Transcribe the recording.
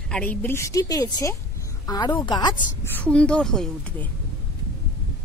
আর এই বৃষ্টি পেয়েছে, আরো গাছ সুন্দর হয়ে উঠবে।